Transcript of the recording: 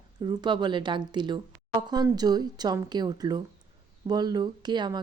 রূপা বলে ডাক দিল। তখন জয় চমকে উঠল, বলল, কে আমাকে?